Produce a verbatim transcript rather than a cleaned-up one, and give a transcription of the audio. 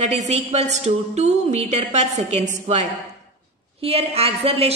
That is equals to two meter per second square. Here acceleration.